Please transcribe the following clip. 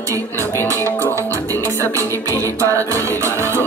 Na piniko, matinik sa pinipili para tumibiko.